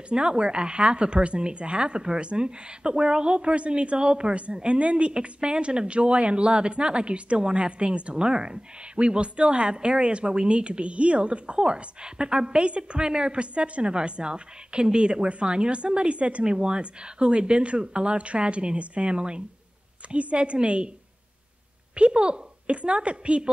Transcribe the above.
Not where a half a person meets a half a person, but where a whole person meets a whole person. And then the expansion of joy and love. It's not like you still won't have things to learn. We will still have areas where we need to be healed, of course. But our basic primary perception of ourselves can be that we're fine. You know, somebody said to me once who had been through a lot of tragedy in his family. He said to me, people, it's not that people